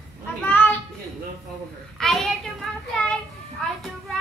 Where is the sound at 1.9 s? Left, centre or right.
Centre.